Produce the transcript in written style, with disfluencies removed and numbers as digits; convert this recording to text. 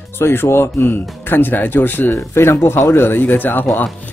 所以说，看起来就是非常不好惹的一个家伙啊。